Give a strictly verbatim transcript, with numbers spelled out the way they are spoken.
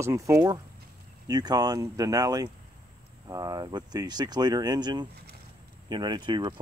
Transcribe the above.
two thousand four Yukon Denali uh, with the six liter engine, getting ready to replace.